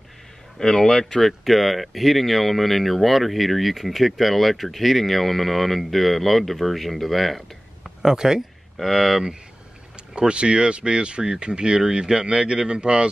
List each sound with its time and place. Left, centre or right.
0.6 s speech: centre
1.2 s speech: centre
8.0 s speech: centre
8.7 s speech: centre
10.1 s speech: right